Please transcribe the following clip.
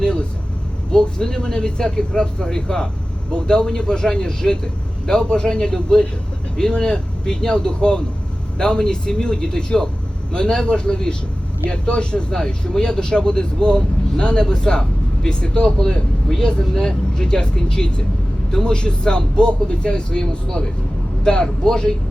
Змінилося. Бог звільнив мене від всяких рабства гріха. Бог дав мені бажання жити, дав бажання любити. Він мене підняв духовно, дав мені сім'ю, діточок. Но найважливіше, я точно знаю, що моя душа буде з Богом на небесах після того, коли моє земне життя скінчиться. Тому що сам Бог обіцяє в своєму слові: дар Божий.